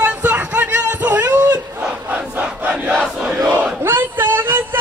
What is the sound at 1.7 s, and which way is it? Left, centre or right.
Crowd, right.